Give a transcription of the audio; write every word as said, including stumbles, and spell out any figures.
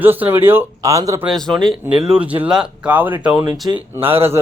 చూస్తున్న వీడియో ఆంధ్రప్రదేశ్లోని నెల్లూరు జిల్లా కావలి టౌన్ నుంచి నాగరాజు.